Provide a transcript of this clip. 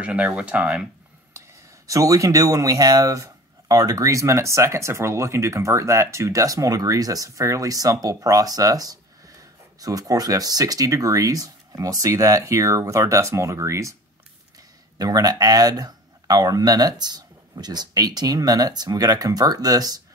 There with time. So what we can do when we have our degrees, minutes, seconds, if we're looking to convert that to decimal degrees, that's a fairly simple process. So of course we have 60 degrees, and we'll see that here with our decimal degrees. Then we're going to add our minutes, which is 18 minutes, and we got to convert this.